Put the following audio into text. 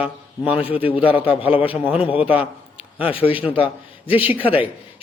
মানুষের প্রতি উদারতা, ভালোবাসা, মহানুভবতা, হ্যাঁ, সহিষ্ণুতা যে শিক্ষা দেয়।